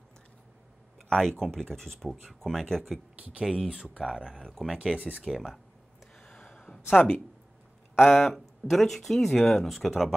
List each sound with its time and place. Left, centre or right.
1.4 s speech: centre
3.2 s speech: right
3.4 s speech: centre
4.8 s speech: right
5.2 s speech: centre
6.1 s a sound: centre
6.9 s speech: left
8.0 s speech: centre